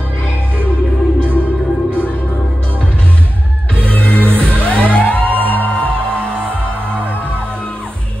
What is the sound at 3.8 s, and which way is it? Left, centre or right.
Music, left.